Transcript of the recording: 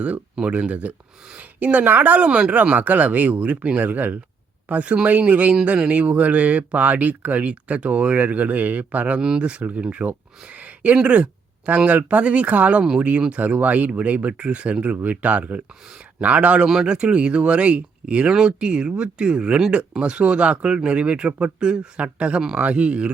முடிந்தது. இந்த நாடாளுமன்ற மக்களவை உறுப்பினர்கள் பசுமை நிறைந்த நினைவுகளே பாடி கழித்த தோழர்களே பறந்து செல்கின்றோம் என்று தங்கள் பதவி காலம் முடியும் தருவாயில் விடைபெற்று சென்று விட்டார்கள். நாடாளுமன்றத்தில் இதுவரை 222 மசோதாக்கள் நிறைவேற்றப்பட்டு சட்டகம் ஆகி.